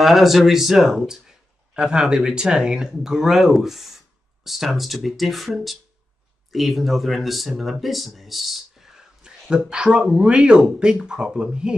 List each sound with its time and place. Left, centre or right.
0.0 s speech: centre